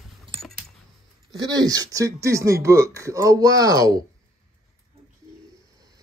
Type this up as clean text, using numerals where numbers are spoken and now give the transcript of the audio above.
Look at this Disney book. Oh, wow.